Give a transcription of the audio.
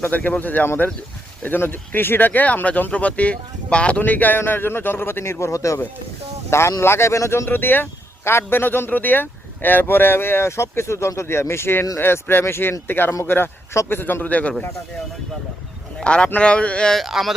আপনাদেরকে বলছে যে আমাদের এই জন্য কৃষিটাকে আমরা যন্ত্রপাতি বা আধুনিকায়নের জন্য যন্ত্রপাতি নির্ভর হতে হবে। ধান লাগাইবেনও যন্ত্র দিয়ে, কাটবেনও যন্ত্র দিয়ে, এরপরে সব কিছু যন্ত্র দিয়ে, machine, spray machine থেকে আরম্ভ করে সব কিছু যন্ত্র দিয়ে করবে। আর আপনারা আমাদের।